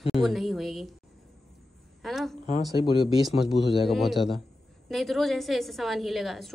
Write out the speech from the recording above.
वो नहीं होएगी, है ना। हाँ सही बोलिए, बेस मजबूत हो जाएगा बहुत ज़्यादा। नहीं तो रोज ऐसे ऐसे सामान हिलेगा।